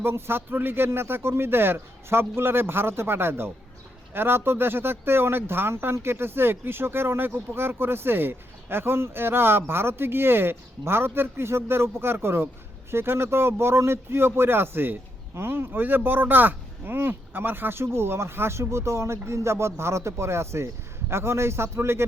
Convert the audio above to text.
এবং ছাত্রলীগের নেতাকর্মীদের সবগুলারে ভারতে পাঠায় দাও। এরা তো দেশে থাকতে অনেক ধান টান কেটেছে, কৃষকের অনেক উপকার করেছে। এখন এরা ভারতে গিয়ে ভারতের কৃষকদের উপকার করুক। সেখানে তো বড় নেত্রীও পড়ে আছে। ওই যে বড়টা, আমার হাসুবু তো অনেক দিন যাবৎ ভারতে পড়ে আছে। এখন এই ছাত্রলীগের।